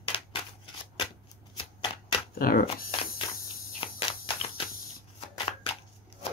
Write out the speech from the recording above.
Terus.